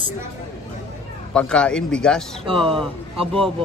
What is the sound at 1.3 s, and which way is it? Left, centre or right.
Speech, centre.